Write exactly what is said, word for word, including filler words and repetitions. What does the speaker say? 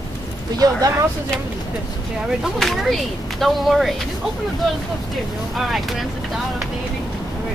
But yo, that monster's gonna be pissed. Okay, I already. Don't worry. Don't worry. Just open the door. Let's go upstairs, yo. All right, Grand Theft Auto, baby. All right.